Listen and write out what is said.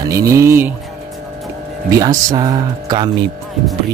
Dan ini biasa kami beri.